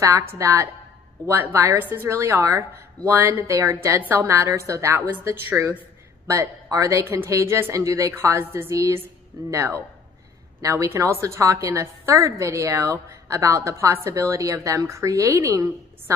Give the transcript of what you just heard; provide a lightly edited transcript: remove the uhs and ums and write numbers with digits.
Fact that what viruses really are. One, they are dead cell matter, so that was the truth. But are they contagious and do they cause disease? No. Now we can also talk in a third video about the possibility of them creating some.